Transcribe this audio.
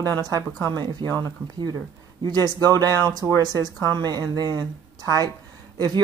Down and type a comment if you're on a computer. You just go down to where it says comment and then type. If you're